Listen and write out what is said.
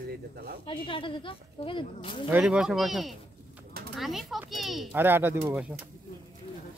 বসো বসো। আমি ফকির। আরে আটা দিব, বসো।